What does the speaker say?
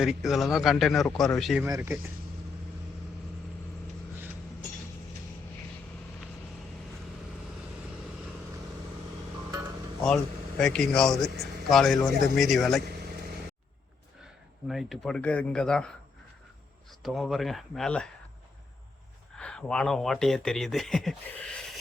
சரி, இதில் தான் கண்டெய்னர் உட்கார விஷயமே இருக்குது. ஆல் பேக்கிங் ஆகுது. காலையில் வந்து மீதி வேலை. நைட்டு படுக்க இங்கே தான். சுத்தமாக பாருங்கள், மேலே வானம் ஓட்டையே தெரியுது.